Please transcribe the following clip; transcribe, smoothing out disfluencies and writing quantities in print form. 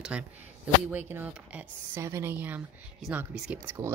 Time. He'll be waking up at 7 a.m. He's not gonna be skipping school.